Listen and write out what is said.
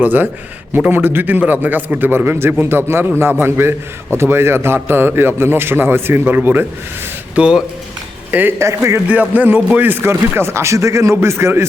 যায়। মোটামুটি 2-3 বার আপনি কাজ করতে পারবেন, যে পর্যন্ত আপনার না ভাঙবে অথবা এই জায়গায় ধারটা আপনার নষ্ট না হয় সিমেন্ট বালুর উপরে। তো এই এক প্যাকেট দিয়ে আপনি 90 স্কোয়ার ফিট কাজ, 80 থেকে 90 স্কোয়ার।